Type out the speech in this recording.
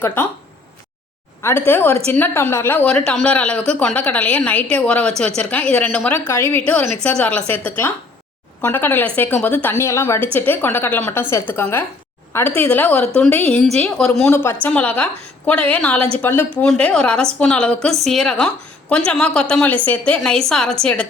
இருக்கட்டும். அடுத்து ஒரு சின்ன டம்ளரில் ஒரு டம்ளர் அளவுக்கு கொண்டக்கடலையை நைட்டே ஊற வச்சு வச்சுருக்கேன். இதை 2 முறை கழுவிட்டு ஒரு மிக்சர் ஜாரில் சேர்த்துக்கலாம். கொண்டக்கடலை சேர்க்கும்போது தண்ணியெல்லாம் வடிச்சிட்டு கொண்டக்கடலை மட்டும் சேர்த்துக்கோங்க. அடுத்து இதில் ஒரு துண்டு இஞ்சி, ஒரு 3 பச்சை மிளகா, கூடவே 4-5 பல்லு பூண்டு, ஒரு அரை ஸ்பூன் அளவுக்கு சீரகம், கொஞ்சமாக கொத்தமல்லி சேர்த்து நைஸாக அரைச்சி எடுத்து.